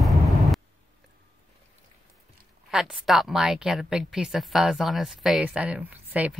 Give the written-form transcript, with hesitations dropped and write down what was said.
Had to stop Mike. He had a big piece of fuzz on his face. I didn't save